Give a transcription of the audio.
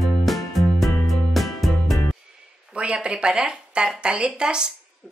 Voy a preparar tartaletas.